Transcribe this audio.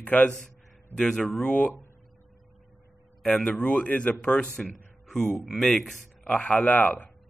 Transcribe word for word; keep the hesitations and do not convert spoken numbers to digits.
Because there's a rule, and the rule is a person who makes a halal.